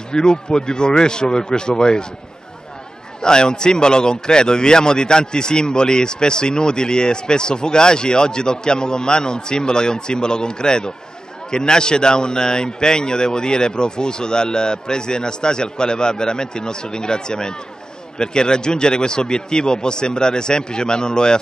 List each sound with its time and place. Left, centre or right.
0.1 s a man's voice: left
3.2 s a man's voice: left